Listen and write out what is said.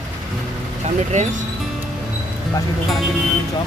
সামনে ট্রেন্স, পাশে দোকান আছে, চপ।